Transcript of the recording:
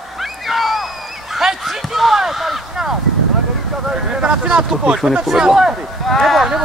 Se to chvilku nepovedlo.